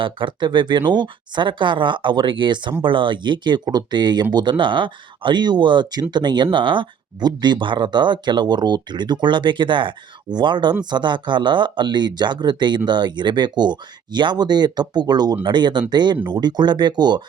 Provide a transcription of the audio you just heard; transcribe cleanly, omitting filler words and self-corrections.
ಕರ್ತವ್ಯವೇನು? ಸರ್ಕಾರ ಅವರಿಗೆ ಸಂಬಳ ಏಕೆ ಕೊಡುತ್ತೆ ಎಂಬುದನ್ನು ಅರಿಯುವ ಚಿಂತನೆಯನ್ನು ಬುದ್ಧಿ ಬಾರದ ಕೆಲವರು ತಿಳಿದುಕೊಳ್ಳಬೇಕಿದೆ. ವಾರ್ಡನ್ ಸದಾಕಾಲ ಅಲ್ಲಿ ಜಾಗೃತೆಯಿಂದ ಇರಬೇಕು. ಯಾವುದೇ ತಪ್ಪುಗಳು ನಡೆಯದಂತೆ ನೋಡಿಕೊಳ್ಳಬೇಕು.